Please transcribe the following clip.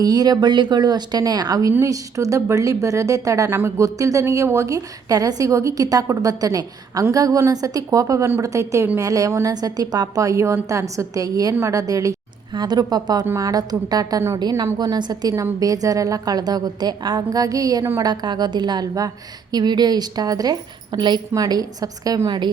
ಹೀರೆ ಬಳ್ಳಿಗಳು ಅಷ್ಟೇ, ಅವು ಇನ್ನೂ ಇಷ್ಟುದ್ದ ಬಳ್ಳಿ ಬರೋದೇ ತಡ, ನಮಗೆ ಗೊತ್ತಿಲ್ದನಿಗೆ ಹೋಗಿ ಟೆರೆಸಿಗೆ ಹೋಗಿ ಕಿತ್ತಾಕ್ಬಿಟ್ಟು ಬರ್ತಾನೆ. ಹಂಗಾಗಿ ಒಂದೊಂದು ಸತಿ ಕೋಪ ಬಂದ್ಬಿಡ್ತೈತೆ ಇವನ ಮೇಲೆ, ಒಂದೊಂದು ಸತಿ ಪಾಪ ಅಯ್ಯೋ ಅಂತ ಅನಿಸುತ್ತೆ. ಏನು ಮಾಡೋದು ಹೇಳಿ. ಆದರೂ ಪಾಪ ಅವ್ನು ಮಾಡೋ ತುಂಟಾಟ ನೋಡಿ ನಮಗೊಂದೊಂದು ಸತಿ ನಮ್ಮ ಬೇಜಾರೆಲ್ಲ ಕಳೆದೋಗುತ್ತೆ. ಹಂಗಾಗಿ ಏನು ಮಾಡೋಕ್ಕಾಗೋದಿಲ್ಲ ಅಲ್ವಾ. ಈ ವಿಡಿಯೋ ಇಷ್ಟ ಆದರೆ ಒಂದು ಲೈಕ್ ಮಾಡಿ, ಸಬ್ಸ್ಕ್ರೈಬ್ ಮಾಡಿ.